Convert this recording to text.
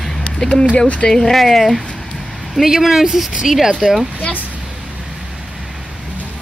Tak Míťa už tady hraje. Míťo, budeme se střídat, jo? Yes.